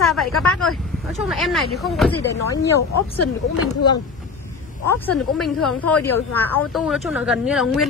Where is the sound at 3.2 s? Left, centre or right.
Left.